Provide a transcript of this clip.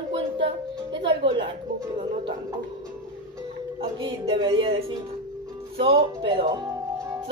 Cuenta, es algo largo, pero no tanto. Aquí debería decir so, pero.